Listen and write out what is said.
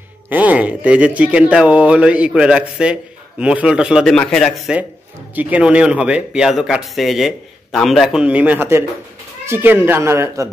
হ্যাঁ, তো এই যে চিকেনটা ও হলো ই করে রাখছে, মশলা টশলা দিয়ে মাখায় রাখছে, চিকেন অনিয়ন হবে, পেঁয়াজও কাটছে এই যে। তা আমরা এখন মিমের হাতের চিকেন রান্নাটা।